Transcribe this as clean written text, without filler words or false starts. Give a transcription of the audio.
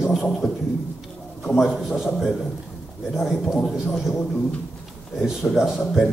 Gens s'entretuent, comment est-ce que ça s'appelle? Et la réponse de Jean Giraudoux, et cela s'appelle.